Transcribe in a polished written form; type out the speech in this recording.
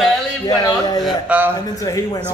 Went on. Yeah. And then so he went on.